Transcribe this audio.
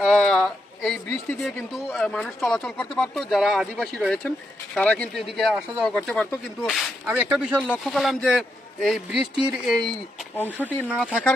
এই ব্রিজটি দিয়ে কিন্তু মানুষ চলাচল করতে পারতো, যারা আদিবাসী রয়েছেন তারা কিন্তু এদিকে আসা যাওয়া করতে পারতো। কিন্তু আমি একটা বিষয় লক্ষ্য করলাম যে এই ব্রিজটির এই অংশটি না থাকার